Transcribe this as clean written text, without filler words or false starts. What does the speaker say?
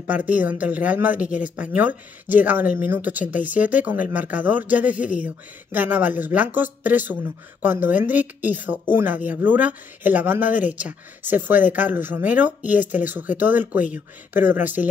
Partido entre el Real Madrid y el Español llegaba en el minuto 87 con el marcador ya decidido. Ganaban los blancos 3-1 cuando Endrick hizo una diablura en la banda derecha. Se fue de Carlos Romero y este le sujetó del cuello, pero el brasileño.